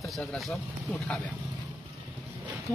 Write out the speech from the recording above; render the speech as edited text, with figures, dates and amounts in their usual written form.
छात्र सब उठाबे।